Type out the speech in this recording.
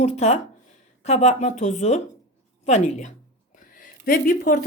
Yumurta, kabartma tozu, vanilya ve bir portakal.